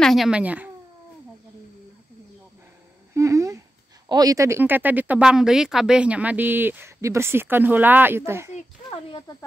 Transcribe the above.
Nah, nya mah nya. Oh, itu di engke teh ditebang deui kabeh nya mah, dibersihkan heula ieu teh. Bersihkan ieu teh.